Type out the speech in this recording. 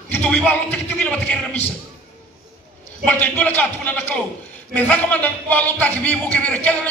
Keitou veivakalotutaki tiko kina vata kei ira na mission. Baleta e dua na ka tukuna na Kalou, me caka mada na vakalotutaki veivuke vei ira kece na